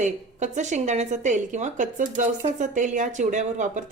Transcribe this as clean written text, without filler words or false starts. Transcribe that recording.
कच्चं शेंगदाण्याचं तेल किंवा कच्चं जवसाचं तेल या चिवड्यावर वापरता.